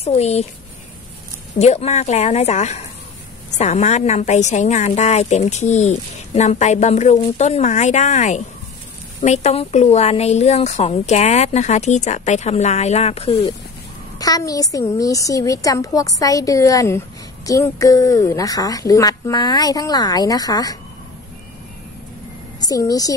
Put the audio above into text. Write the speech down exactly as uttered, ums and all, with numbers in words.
ซุย เยอะมากแล้วนะจ๊ะ สามารถนำไปใช้งานได้เต็มที่นำไปบำรุงต้นไม้ได้ ไม่ต้องกลัวในเรื่องของแก๊สนะคะที่จะไปทำลายรากพืช ถ้ามีสิ่งมีชีวิตจำพวกไส้เดือนกิ้งกือนะคะหรือหมัดไม้ทั้งหลายนะคะ สิ่งมีชี